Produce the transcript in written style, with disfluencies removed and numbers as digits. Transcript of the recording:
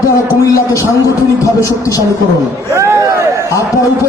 আপনারা কুমিল্লাকে সাংগঠনিকভাবে শক্তিশালী করুন। আপনার।